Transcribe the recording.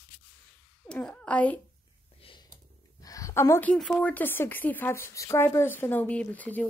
I'm looking forward to 65 subscribers, then I'll be able to do